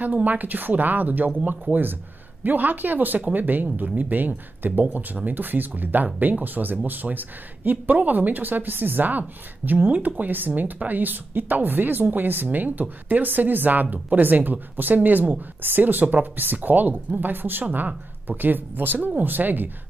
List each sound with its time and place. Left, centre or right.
0.0 s speech: right